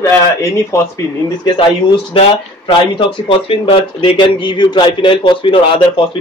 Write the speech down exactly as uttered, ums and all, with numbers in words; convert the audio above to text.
uh, any phosphine. In this case I used the trimethoxyphosphine, but they can give you triphenyl phosphine or other phosphine.